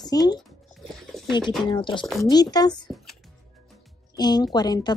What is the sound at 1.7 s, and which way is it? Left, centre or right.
Speech, centre.